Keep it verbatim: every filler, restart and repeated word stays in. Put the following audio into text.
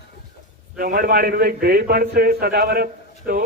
રમણવાણીનું એક ગઈ પણ છે સદાવ્રત. તો.